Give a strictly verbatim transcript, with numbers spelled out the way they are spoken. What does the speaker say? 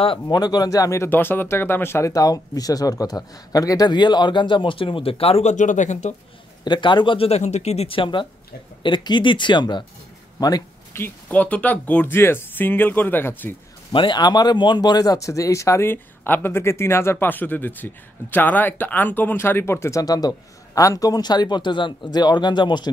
মনে করেন যে আমি এটা দশ হাজার টাকা দামের শাড়ি, তাও বিশ্বাস হওয়ার কথা, কারণ এটা রিয়েল অর্গানজা মসলিনের মধ্যে। কারুকার্যটা দেখেন তো, এটা কারুকার্য দেখেন তো কি দিচ্ছি আমরা, এটা কি দিচ্ছি আমরা, মানে কি কতটা গর্জিয়াস। সিঙ্গেল করে দেখাচ্ছি, মানে আমার মন ভরে যাচ্ছে যে এই শাড়ি আপনাদেরকে তিন হাজার পাঁচশোতে দিচ্ছি। যারা একটা আনকমন শাড়ি পরতে চান, টান তো আনকমন শাড়ি পরতে চান যে অর্গানজা মসলিন।